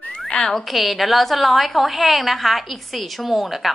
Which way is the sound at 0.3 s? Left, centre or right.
Centre.